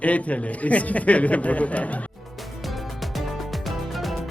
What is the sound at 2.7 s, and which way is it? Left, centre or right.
Music, centre.